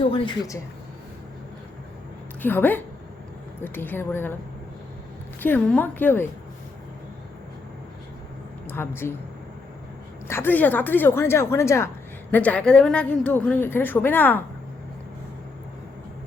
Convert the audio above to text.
ওখানে শুয়েছে। কি হবে? ওই টেনশনে পড়ে গেলাম। কী হবে মাম্মা, কী হবে ভাবছি। তাড়াতাড়ি যা, তাড়াতাড়ি যা, ওখানে যা, ওখানে যা, না জায়গা দেবে না কিন্তু ওখানে, এখানে শোবে না।